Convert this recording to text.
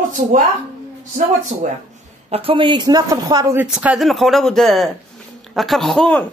Tṣewwaɣ, شنو هو تصوير؟ أقوم يتما قد خوارو يتقادم قولا ود أقرخو.